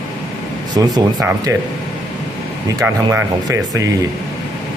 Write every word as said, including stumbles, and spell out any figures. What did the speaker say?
ศูนย์ศูนย์สามเจ็ด มีการทำงานของเฟส C.